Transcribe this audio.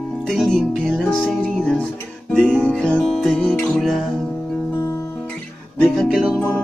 Te limpie las heridas, déjate curar. Deja que los